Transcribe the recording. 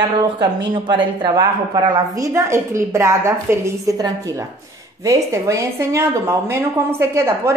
Abre los caminos para el trabajo, para la vida equilibrada, feliz y tranquila. ¿Ves? Te voy enseñando más o menos cómo se queda. Por